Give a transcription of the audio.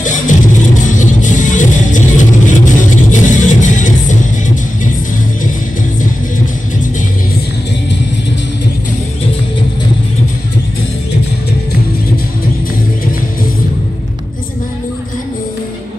(no speech)